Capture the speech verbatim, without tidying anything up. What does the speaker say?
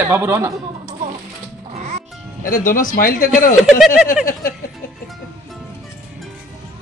बाबू रो ना। अरे दोनों स्माइल तो करो।